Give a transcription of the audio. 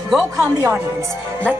Go calm the audience. Let